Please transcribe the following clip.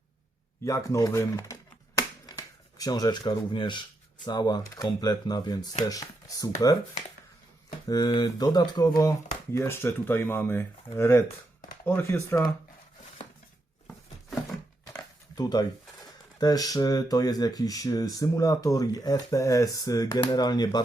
Jak nowym. Książeczka również cała, kompletna, więc też super. Dodatkowo jeszcze tutaj mamy Red Orchestra. Tutaj też to jest jakiś symulator i FPS. Generalnie.